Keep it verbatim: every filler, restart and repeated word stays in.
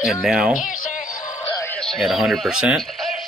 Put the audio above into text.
And now, at a hundred percent,